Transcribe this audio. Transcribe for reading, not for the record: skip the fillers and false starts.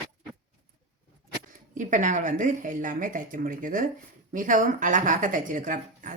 இப்போ நாங்கள் வந்து எல்லாமே தைச்சு முடிஞ்சது. மிகவும் அழகாக தைச்சிருக்கிறோம்.